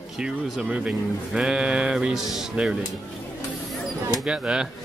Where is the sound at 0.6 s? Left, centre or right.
Centre.